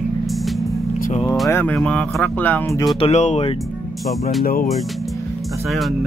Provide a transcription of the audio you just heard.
So ayan, may mga crack lang due to lowered. Sobrang lowered. Tapos ayun,